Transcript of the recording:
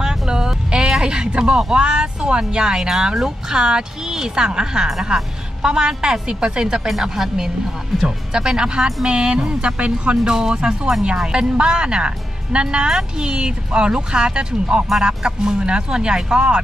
ากๆเลย เออยากจะบอกว่าส่วนใหญ่นะ ลูกค้าที่สั่งอาหารนะคะ ประมาณ 80%จะเป็นอพาร์ตเมนต์ค่ะ จบ จะเป็นอพาร์ตเมนต์จะเป็นคอนโดซะส่วนใหญ่ เป็นบ้านอ่ะ นานๆทีลูกค้าจะถึงออกมารับกับมือนะ ส่วนใหญ่ก็